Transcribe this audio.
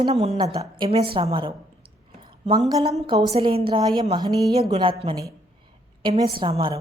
మున్నత MS Ramarao. మంగళం కోసలేంద్రాయ మహనీయ గుణాత్మనే MS Ramarao.